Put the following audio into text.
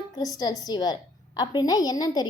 Crystals river அப்படின்னா என்ன தெரியும்?